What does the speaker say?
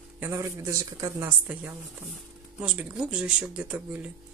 И она вроде бы даже как одна стояла там. Может быть, глубже еще где-то были.